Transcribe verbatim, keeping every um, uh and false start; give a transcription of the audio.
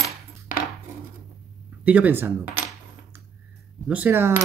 Estoy yo pensando, ¿no será